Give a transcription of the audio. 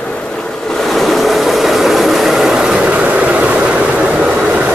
(no speech)